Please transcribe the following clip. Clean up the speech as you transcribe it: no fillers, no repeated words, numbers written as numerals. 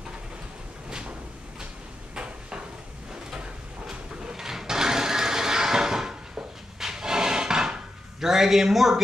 Drag in more